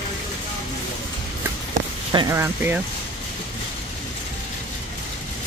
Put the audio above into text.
Turn it around for you.